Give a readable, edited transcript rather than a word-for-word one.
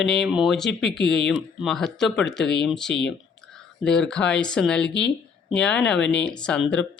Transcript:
അവനെ മോചിപ്പിക്കുകയും മഹത്വപ്പെടുത്തുകയും ചെയ്യും. ദീർഘായുസ്സ് നൽകി ഞാൻ അവനെ സംതൃപ്ത.